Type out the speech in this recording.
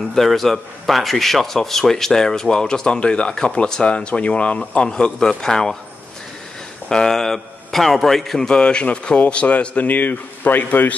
There is a battery shut-off switch there as well. Just undo that a couple of turns when you want to unhook the power. Power brake conversion, of course. So there's the new brake boost.